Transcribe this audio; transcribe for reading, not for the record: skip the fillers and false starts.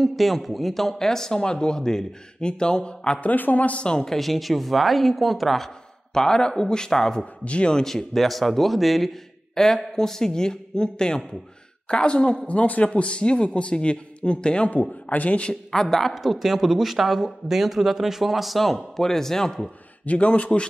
Tempo. Então, essa é uma dor dele. Então, a transformação que a gente vai encontrar para o Gustavo diante dessa dor dele é conseguir um tempo. Caso não seja possível conseguir um tempo, a gente adapta o tempo do Gustavo dentro da transformação. Por exemplo, digamos que o